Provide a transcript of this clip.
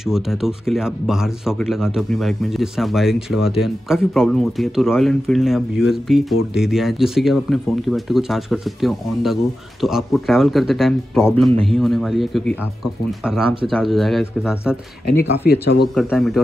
होता है, तो उसके लिए आप बाहर से सॉकेट लगाते हो अपनी बाइक में, जिससे आप वायरिंग छुड़वाते हैं, काफ़ी प्रॉब्लम होती है। तो रॉयल एनफील्ड ने अब USB port दे दिया है, जिससे कि आप अपने फ़ोन की बैटरी को चार्ज कर सकते हो on the go. तो आपको ट्रैवल करते टाइम प्रॉब्लम नहीं होने वाली है, क्योंकि आपका फ़ोन आराम से चार्ज हो जाएगा इसके साथ साथ। एंड ये काफ़ी अच्छा वर्क करता है। मीटियोर।